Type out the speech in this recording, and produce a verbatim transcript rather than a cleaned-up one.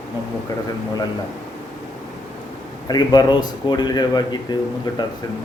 മമ്മൂക്കയുടെ സിനിമകളെല്ലാം. അല്ലെങ്കിൽ ബറോസ് കോടികൾ ചിലവാക്കിയിട്ട് ഒന്നും കിട്ടാത്ത സിനിമ.